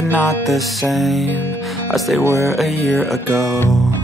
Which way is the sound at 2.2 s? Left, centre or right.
Centre.